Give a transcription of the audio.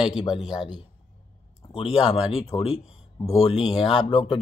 की बलिहारी। गुड़िया हमारी थोड़ी भोली है, आप लोग तो।